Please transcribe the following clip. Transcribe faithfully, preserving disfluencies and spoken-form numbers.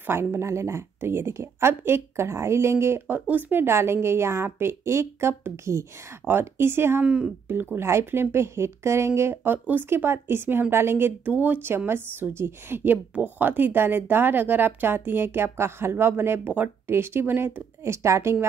Fine बना लेना है। तो ये देखिए, अब एक कढ़ाई लेंगे और उसमें डालेंगे यहाँ पे एक कप घी और इसे हम बिल्कुल हाई फ्लेम पे हीट करेंगे। और उसके बाद इसमें हम डालेंगे दो चम्मच सूजी। ये बहुत ही दानेदार, अगर आप चाहती हैं कि आपका हलवा बने बहुत टेस्टी बने तो स्टार्टिंग में।